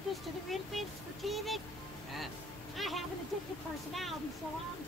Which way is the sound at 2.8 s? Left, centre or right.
Centre.